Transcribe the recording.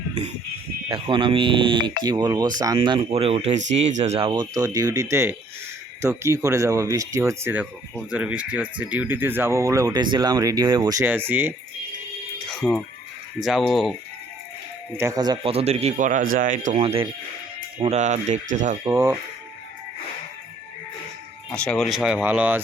এখন আমি কি বলবো, স্নান করে উঠেছি যে যাবো তো ডিউটিতে। তো কি করে যাব, বৃষ্টি হচ্ছে, দেখো খুব জোরে বৃষ্টি হচ্ছে। ডিউটিতে যাব বলে উঠেছিলাম, রেডি হয়ে বসে আছি, তো যাব, দেখা যাক কতদূর কী করা যায়। তোমরা দেখতে থাকো, আশা করি সবাই ভালো আছে।